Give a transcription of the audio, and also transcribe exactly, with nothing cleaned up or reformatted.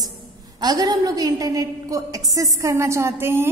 अगर हम लोग इंटरनेट को एक्सेस करना चाहते हैं।